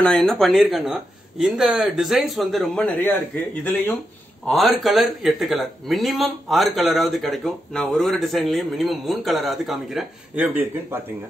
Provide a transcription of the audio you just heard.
நான் என்ன பண்ணியிருக்கேன்னா, இந்த டிசைன்ஸ் வந்து ரொம்ப நிறைய இருக்கு. இதுலயும் 6 colour 8 colour, minimum 6 கலராவது கிடைக்கும். நான் ஒரு ஒரு டிசைன்லயும் மினிமம் 3 கலராவது காமிக்கிறேன். எப்படி இருக்குன்னு பாத்தீங்க.